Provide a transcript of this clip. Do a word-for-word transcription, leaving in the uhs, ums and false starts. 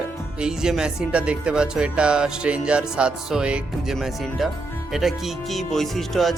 এই যে মেশিনটা দেখতে পাচ্ছ, এটা স্ট্রেঞ্জার সাতশো এক যে মেশিনটা, এটা কি কি বৈশিষ্ট্য আছে?